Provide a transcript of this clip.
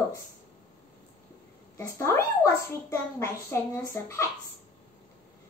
The story was written by Shannon Serpax.